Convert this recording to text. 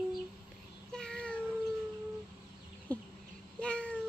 야옹. 야옹.